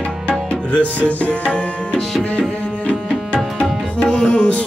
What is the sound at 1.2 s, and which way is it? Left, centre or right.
Tabla, left.